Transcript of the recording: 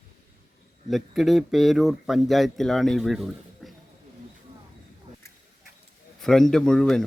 ലക്കിടി പേരൂർ പഞ്ചായത്തിലാണ് ഈ വീടുള്ളത്. ഫ്രണ്ട് മുഴുവനും.